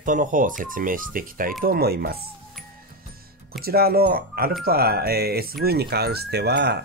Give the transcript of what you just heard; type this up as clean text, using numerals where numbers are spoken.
の方を説明していきたいと思います。こちらの α SV に関しては、